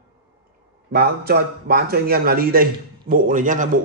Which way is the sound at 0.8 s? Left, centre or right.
Right.